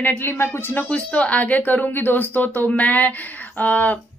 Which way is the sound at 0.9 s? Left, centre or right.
Centre.